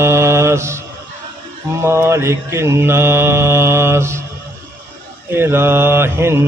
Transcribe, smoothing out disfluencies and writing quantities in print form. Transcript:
مالك الناس، إله.